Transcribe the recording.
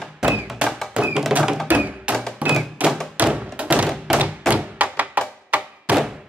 (no speech)